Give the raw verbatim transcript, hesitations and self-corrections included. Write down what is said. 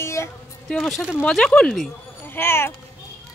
তুই আমার সাথে মজা করলি? হ্যাঁ।